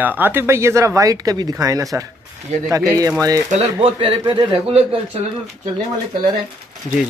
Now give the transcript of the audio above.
आतिफ भाई ये ज़रा वाइट का भी दिखाएं ना सर, ये ताकि ये हमारे कलर बहुत प्यारे प्यारे रेगुलर कलर चलने वाले कलर है। जी।